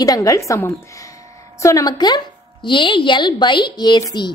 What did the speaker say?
விகிதங்கள் சமம். ஸோ நமக்கு AL by AC.